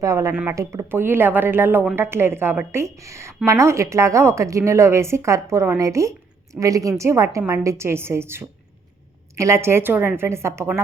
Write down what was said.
అన్నమాట. ఇప్పుడు పొయ్యిలు ఎవరి ఇళ్ళల్లో ఉండట్లేదు కాబట్టి మనం ఇట్లాగా ఒక గిన్నెలో వేసి కర్పూరం అనేది వెలిగించి వాటిని మండిచ్చేసేయచ్చు. ఇలా చేసి చూడండి ఫ్రెండ్స్, తప్పకుండా.